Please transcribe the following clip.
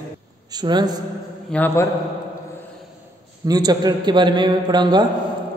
Students, यहाँ पर new chapter के बारे में मैं पढ़ाऊँगा।